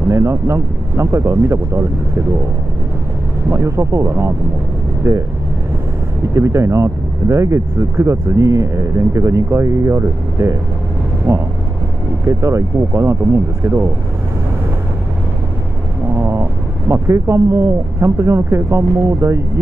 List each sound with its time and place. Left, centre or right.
0.1 s speech: right
3.4 s speech: right
5.1 s speech: right
6.3 s speech: right
16.2 s speech: right